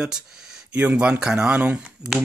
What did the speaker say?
Irgendwann, keine Ahnung. Du